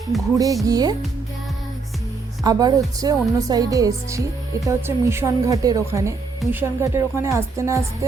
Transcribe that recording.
ঘুরে গিয়ে আবার হচ্ছে অন্য সাইডে এসছি। এটা হচ্ছে মিশন ঘাটের ওখানে। মিশন ঘাটের ওখানে আসতে না আসতে।